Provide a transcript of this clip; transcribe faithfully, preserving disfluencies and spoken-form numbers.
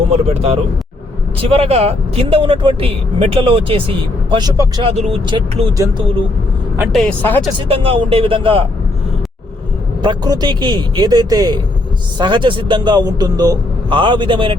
బొమ్మలు పెడతారు. చివరగా కింద ఉన్నటువంటి మెట్లలో వచ్చేసి పశుపక్షాదులు, చెట్లు, జంతువులు, అంటే సహజ సిద్ధంగా ఉండే విధంగా ప్రకృతికి ఏదైతే సహజ సిద్ధంగా ఉంటుందో ఆ విధమైన.